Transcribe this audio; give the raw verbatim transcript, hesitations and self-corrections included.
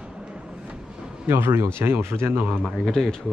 要是有钱有时间的话，买一个这个车。